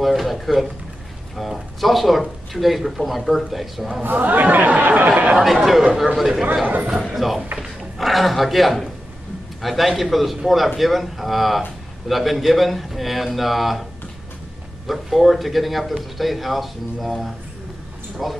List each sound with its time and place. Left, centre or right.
0.0 s speech: centre
4.0 s speech: right
5.4 s speech: centre
7.5 s a sound: centre
8.1 s speech: centre
14.9 s speech: centre